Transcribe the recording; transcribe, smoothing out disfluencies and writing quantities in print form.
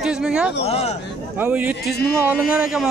700 ming? Ha, bu 700 mingga olingan ekan.